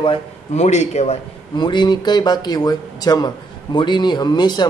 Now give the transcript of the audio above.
મૂડી કહેવાય. મૂડીની કઈ બાકી હોય? જમા. મૂડીની હંમેશા.